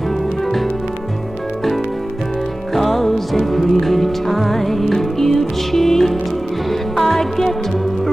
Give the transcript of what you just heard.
'Cause every time you cheat, I get